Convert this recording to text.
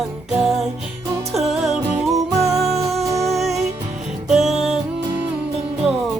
างกายของเธอรู้ไหม เป็น ดังดอก